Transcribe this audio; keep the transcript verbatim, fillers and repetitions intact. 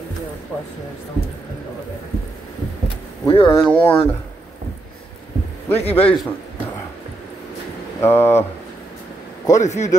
Your questions, don't even go there. We are in Warren leaky basement. Uh, quite a few different.